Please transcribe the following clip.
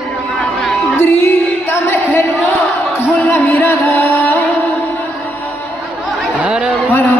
Grítame que no con la mirada para.